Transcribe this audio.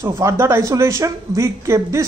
So for that isolation we kept this.